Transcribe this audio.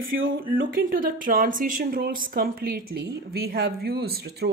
If you look into the transition rules completely, we have used through.